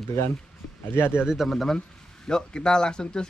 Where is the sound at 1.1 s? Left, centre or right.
Centre.